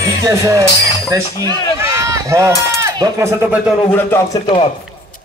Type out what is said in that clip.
Vítěze dnešního, dotklo se to betonu, budeme to akceptovat.